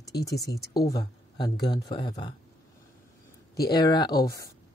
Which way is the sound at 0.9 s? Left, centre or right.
Centre.